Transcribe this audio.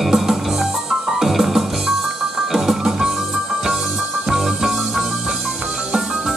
(no speech)